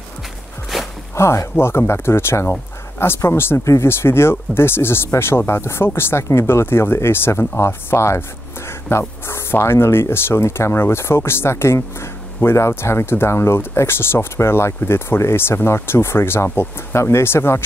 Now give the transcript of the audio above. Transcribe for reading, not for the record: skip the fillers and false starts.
Hi, welcome back to the channel. As promised in the previous video, this is a special about the focus stacking ability of the A7R5. Now, finally a Sony camera with focus stacking without having to download extra software like we did for the A7R II, for example. Now, in the A7R